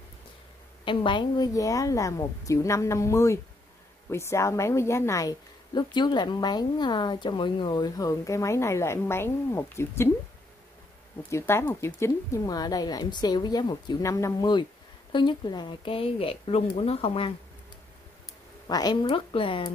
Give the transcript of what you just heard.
Em bán với giá là 1.550.000. Vì sao em bán với giá này? Lúc trước là em bán cho mọi người thường cây máy này là em bán 1,9 triệu, 1,8 triệu, 1,9 triệu, nhưng mà ở đây là em sale với giá 1.550.000. Thứ nhất là cái gạt rung của nó không ăn, và em rất là